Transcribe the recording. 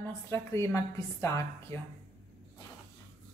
La nostra crema al pistacchio.